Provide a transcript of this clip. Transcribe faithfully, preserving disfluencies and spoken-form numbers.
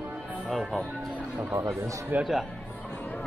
好好，好好那边，不要去啊。